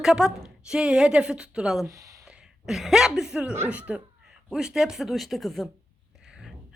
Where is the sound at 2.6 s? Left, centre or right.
Centre.